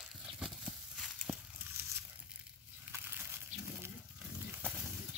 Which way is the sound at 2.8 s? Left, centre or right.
Right.